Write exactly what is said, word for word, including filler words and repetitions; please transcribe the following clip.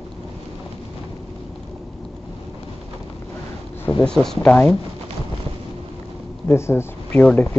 So this is time, this is pure diffusion.